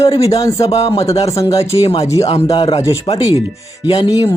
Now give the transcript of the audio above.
विधानसभा मतदारसंघाचे माजी आमदार राजेश पाटील यांनी.